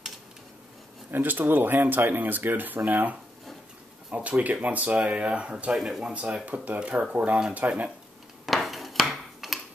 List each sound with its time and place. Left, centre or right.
1.1 s speech: right
5.8 s speech: centre
6.1 s speech: right
8.5 s a sound: centre